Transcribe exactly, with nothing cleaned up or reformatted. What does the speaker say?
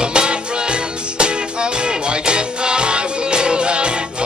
My friends. Oh, I get high with a little help.